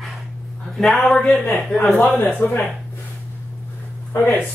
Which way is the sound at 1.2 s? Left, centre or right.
Centre.